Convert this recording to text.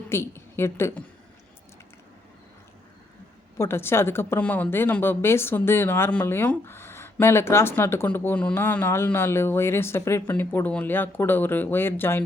8 போட்டாச்சு. அதுக்கப்புறமா வந்து நம்ம பேஸ் வந்து நார்மலையும் மேலே கிராஸ் நாட்டு கொண்டு போகணுன்னா 4 4 ஒயரையும் செப்பரேட் பண்ணி போடுவோம் இல்லையா, கூட ஒரு ஒயர் ஜாயின்.